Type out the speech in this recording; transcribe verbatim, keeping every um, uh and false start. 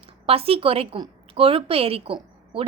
பசி குறைக்கும், கொழுப்பு எரிக்கும்.